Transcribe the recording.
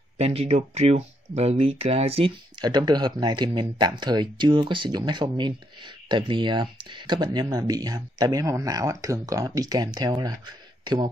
Perindopril và gliclazide. Ở trong trường hợp này thì mình tạm thời chưa có sử dụng metformin, tại vì các bệnh nhân mà bị tai biến mạch máu não thường có đi kèm theo là thiếu máu.